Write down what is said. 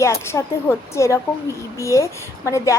একসাথে হচ্ছে, এরকম বিয়ে মানে।